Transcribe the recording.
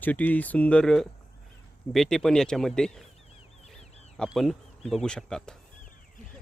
छोटी सुंदर बेटे पण याच्यामध्ये आपण बघू शकतात.